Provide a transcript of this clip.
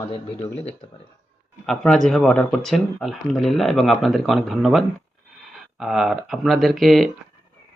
আমাদের ভিডিওগুলি দেখতে পারে। আপনারা যেভাবে অর্ডার করছেন আলহামদুলিল্লাহ, এবং আপনাদেরকে অনেক ধন্যবাদ। আর আপনাদেরকে।